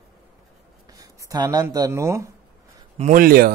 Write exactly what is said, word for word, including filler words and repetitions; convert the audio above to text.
સ્થાનાંતરનું મૂલ્ય.